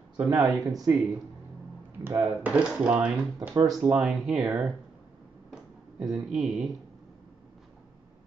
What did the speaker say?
So now you can see that this line, the first line here, is an E.